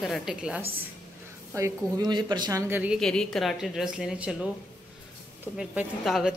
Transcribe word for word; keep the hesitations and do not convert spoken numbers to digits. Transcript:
Karate class. और ये कुहू भी मुझे परेशान कर रही है, कह रही है कराटे ड्रेस लेने चलो, तो मेरे पास इतनी ताकत।